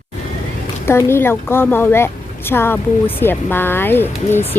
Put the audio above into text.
ตอนนี้เราก็มาแวะชาบูเสียบไม้มี